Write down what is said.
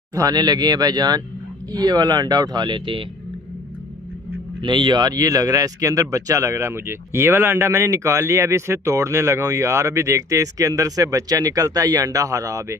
उठाने लगे हैं भाईजान, ये वाला अंडा उठा लेते हैं। नहीं यार, ये लग रहा है इसके अंदर बच्चा लग रहा है मुझे। ये वाला अंडा मैंने निकाल लिया, अभी इसे तोड़ने लगा हूँ यार। अभी देखते हैं इसके अंदर से बच्चा निकलता है, ये अंडा खराब है।